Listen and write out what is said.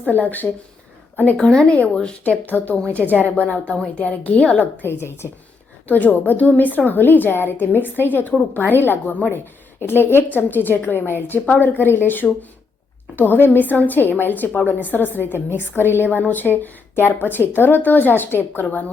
લાગશે. અને ઘણાને એવો સ્ટેપ થતો હોય છે, જ્યારે બનાવતા હોય ત્યારે ઘી અલગ થઈ જાય છે. તો જો બધું મિશ્રણ હલી જાય, આ રીતે મિક્સ થઈ જાય, થોડુંક ભારે લાગવા મળે એટલે 1 ચમચી જેટલો એમાં એલચી પાવડર કરી લેશું. તો હવે મિશ્રણ છે એમાં એલચી પાવડરને સરસ રીતે મિક્સ કરી લેવાનો છે. ત્યાર પછી તરત જ આ સ્ટેપ કરવાનું.